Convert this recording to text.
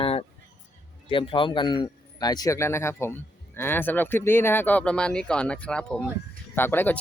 เตรียมพร้อมกันหลายเชือกแล้วนะครับผมสำหรับคลิปนี้นะฮะก็ประมาณนี้ก่อนนะครับผมฝากกดไลค์กด